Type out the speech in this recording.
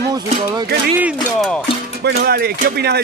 Músico, ¡Qué lindo! Bueno, dale, ¿qué opinás de